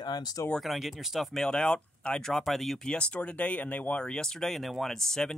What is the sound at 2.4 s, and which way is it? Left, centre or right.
Speech, centre.